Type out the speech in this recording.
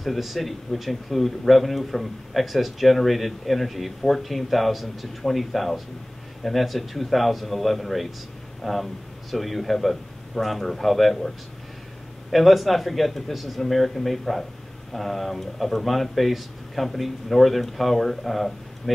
To the city, which include revenue from excess generated energy, $14,000 to $20,000, and that's at 2011 rates. So you have a barometer of how that works. And let's not forget that this is an American-made product. A Vermont-based company, Northern Power,